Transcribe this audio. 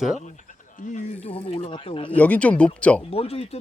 이 위도 한번 올라갔다 오고. 여긴 좀 높죠? 먼저.